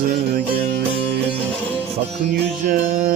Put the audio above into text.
Gelin. Sakın yüce.